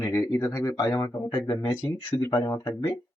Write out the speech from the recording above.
এটা থাকবে পায়জামার কাপড়টা একদম ম্যাচিং, সুতি পায়জামা থাকবে।